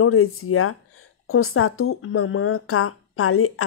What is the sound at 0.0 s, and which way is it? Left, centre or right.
Speech, left.